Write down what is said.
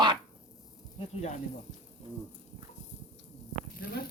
เฮ็ดทุกอย่างนี่บ่ ใช่ไหม